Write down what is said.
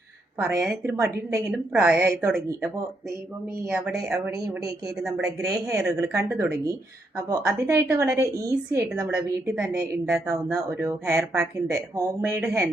പറയാൻ ഇത്തിരി മടിയുണ്ടെങ്കിലും പ്രായമായി തുടങ്ങി. അപ്പോൾ ദൈവമേ, അവിടെ അവിടെ ഇവിടെയൊക്കെ ആയിട്ട് നമ്മുടെ ഗ്രേ ഹെയറുകൾ കണ്ടു തുടങ്ങി. അപ്പോൾ അതിനായിട്ട് വളരെ ഈസി ആയിട്ട് നമ്മുടെ വീട്ടിൽ തന്നെ ഉണ്ടാക്കാവുന്ന ഒരു ഹെയർ പാക്കിന്റെ ഹോം മെയ്ഡ്.